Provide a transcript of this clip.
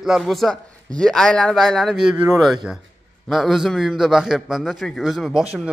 Bo'lsa, aylanib aylanib yeb yuraverar ekan. Men o'zim uyimda baqyapman-da, chunki o'zimni boshimni.